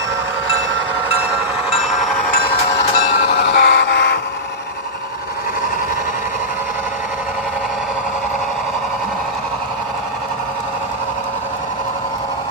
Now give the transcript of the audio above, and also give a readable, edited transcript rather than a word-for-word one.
(no speech)